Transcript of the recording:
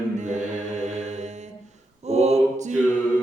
옥주.